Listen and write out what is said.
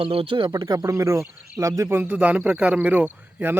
పొందవచ్చు. ఎప్పటికప్పుడు మీరు లబ్ధి పొందుతూ దాని ప్రకారం మీరు.